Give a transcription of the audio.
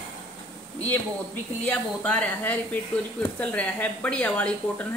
ये बहुत बिक लिया, बहुत आ रहा है, repeat to repeat चल रहा है। बढ़िया वाली कॉटन।